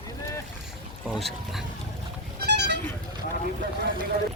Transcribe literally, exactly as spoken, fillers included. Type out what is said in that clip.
पाहू शकता.